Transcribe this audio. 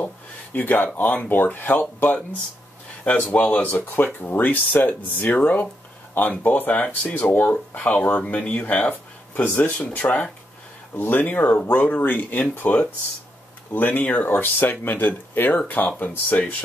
You've got onboard help buttons, as well as a quick reset zero on both axes, or however many you have, position track, linear or rotary inputs, linear or segmented air compensation.